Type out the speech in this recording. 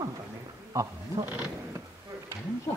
なんだね。あ、そう。